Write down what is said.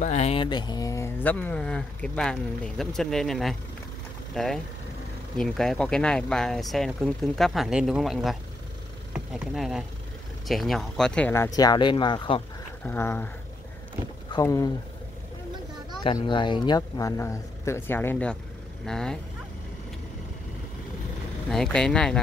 Để dẫm cái bàn để dẫm chân lên này này. Đấy. Nhìn cái có cái này bà xe nó cứng cứng cáp hẳn lên đúng không mọi người? Đấy, cái này này, trẻ nhỏ có thể là trèo lên mà không cần người nhấc mà nó tự trèo lên được. Đấy. Đấy, cái này là.